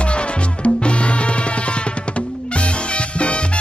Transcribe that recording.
(no speech)